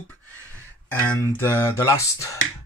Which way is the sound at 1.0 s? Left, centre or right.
Centre.